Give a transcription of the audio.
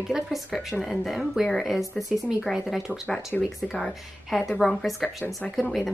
Regular prescription in them, whereas the Sesame Grey that I talked about 2 weeks ago had the wrong prescription, so I couldn't wear them.